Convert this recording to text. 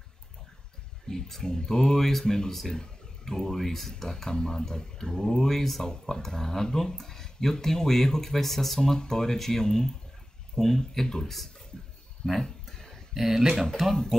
Y2 menos E2 da camada 2 ao quadrado. E eu tenho o erro que vai ser a somatória de E1 com E2, né? Legal, então agora